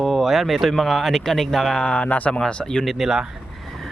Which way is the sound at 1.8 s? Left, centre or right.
Left.